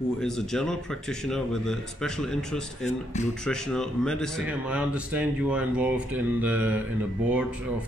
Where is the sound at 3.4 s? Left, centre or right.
Centre.